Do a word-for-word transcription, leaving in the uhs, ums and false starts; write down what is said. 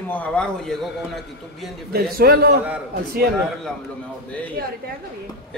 Abajo llegó con una actitud bien diferente. Del suelo dar, al cielo. Dar la, lo mejor de ella. Sí, ahorita ando bien.